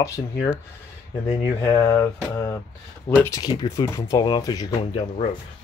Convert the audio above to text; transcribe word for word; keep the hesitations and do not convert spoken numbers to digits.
In here, and then you have uh, lips to keep your food from falling off as you're going down the road.